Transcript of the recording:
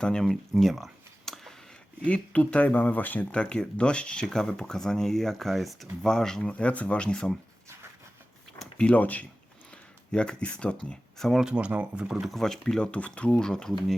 Tanią nie ma. I tutaj mamy właśnie takie dość ciekawe pokazanie, jacy ważni są piloci, jak istotni. Samoloty można wyprodukować, pilotów dużo trudniej.